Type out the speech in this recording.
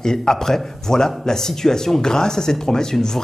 Et après, voilà la situation grâce à cette promesse, une vraie